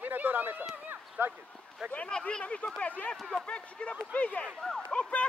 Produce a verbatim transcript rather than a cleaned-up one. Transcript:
Μείνε τώρα μέσα. Τάκη, Το ένα δύο να μην το παίζει, έφυγε ο παίκτης, κοίτα που πήγε. Ο παίκτης.